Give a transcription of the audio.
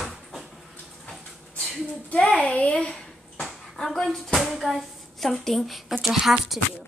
Today, I'm going to tell you guys something that you have to do.